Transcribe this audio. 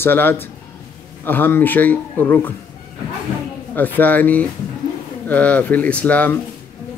الصلاة أهم شيء، الركن الثاني في الإسلام.